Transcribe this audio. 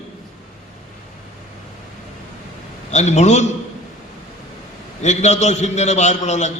आणि म्हणून एकनाथराव शिंदेना बाहेर पडावं लागले.